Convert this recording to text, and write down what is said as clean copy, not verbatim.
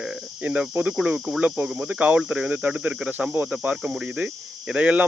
இந்த பொதுக்குழுவுக்கு உள்ளே போகும்போது காவல்துறை வந்து தடுத்திருக்கிற சம்பவத்தை பார்க்க முடியுது. இதையெல்லாம்.